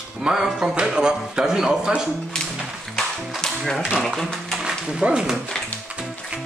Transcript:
Meiner ist komplett, aber darf ich ihn aufreißen? Ja, hast du noch drin? Ich weiß nicht.